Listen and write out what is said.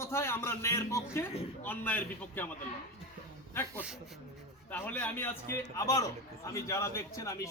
কথায় আমরা ন্যায়ের পক্ষে, অন্যায়ের বিপক্ষে আমাদের লড়াই, এক কথায়। তাহলে আমি আজকে আবারও, আমি যারা দেখছেন, আমি।